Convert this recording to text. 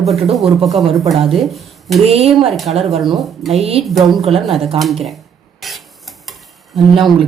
வறுபட்டுடும், ஒரு பக்கம் வறுபடாது. ஒரே மாதிரி கலர் வரணும். Light brown colour. நான் அதை காமிக்கிறேன் நல்லா உங்களுக்கு.